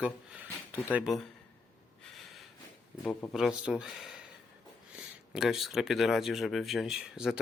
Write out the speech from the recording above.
Tutaj, bo po prostu gość w sklepie doradził, żeby wziąć.